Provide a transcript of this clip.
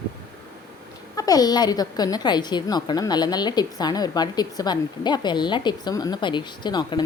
അപ്പോൾ എല്ലാവരും ഇതൊക്കെ ഒന്ന് ട്രൈ ചെയ്ത് നോക്കണം. നല്ല നല്ല ടിപ്സാണ്, ഒരുപാട് ടിപ്സ് പറഞ്ഞിട്ടുണ്ട്. അപ്പോൾ എല്ലാ ടിപ്സും ഒന്ന് പരീക്ഷിച്ച് നോക്കണം.